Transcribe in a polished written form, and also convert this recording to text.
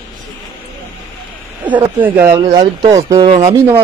Ese rato tienen que abrir todos, pero a mí no me.